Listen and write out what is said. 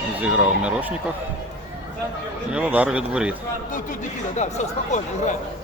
Зіграв Мірошніков. І удар від воріт. Тут, Никита, да, все, спокойно, играй.